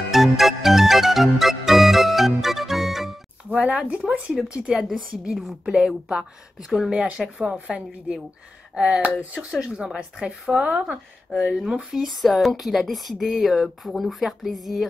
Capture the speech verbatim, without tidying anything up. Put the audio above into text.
Voilà, dites-moi si le petit théâtre de Sibylle vous plaît ou pas, puisqu'on le met à chaque fois en fin de vidéo. Euh, sur ce, je vous embrasse très fort. Euh, mon fils, euh, donc, il a décidé, euh, pour nous faire plaisir,